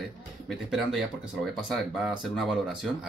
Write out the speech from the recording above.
Me está esperando ya porque se lo voy a pasar. Él va a hacer una valoración.